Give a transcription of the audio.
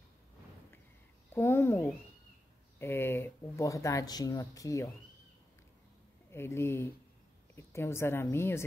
Como o bordadinho aqui, ó, ele tem os araminhos.